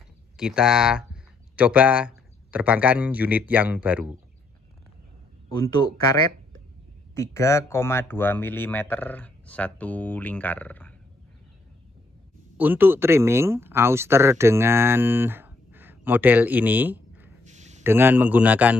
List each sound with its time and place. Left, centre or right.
0.4 s speech: centre
7.2 s speech: centre
12.5 s speech: centre
17.5 s a sound: right
17.8 s speech: centre